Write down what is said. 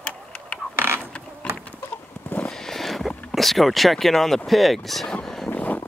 Let's go check in on the pigs.